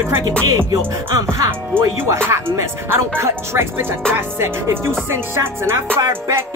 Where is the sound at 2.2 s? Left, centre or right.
Right.